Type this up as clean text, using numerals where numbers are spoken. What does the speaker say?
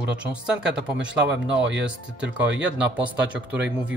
Uroczą scenkę, to pomyślałem, no jest tylko jedna postać, o której mówił.